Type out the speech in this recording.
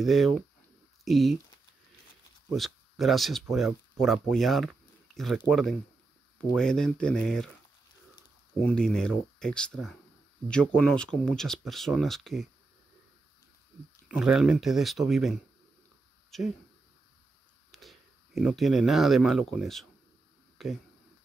Video y pues gracias por apoyar y recuerden, pueden tener un dinero extra. Yo conozco muchas personas que realmente de esto viven, ¿sí? Y no tiene nada de malo con eso, ¿ok?